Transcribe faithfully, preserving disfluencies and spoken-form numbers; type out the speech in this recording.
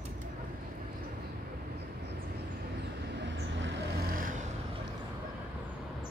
(no speech)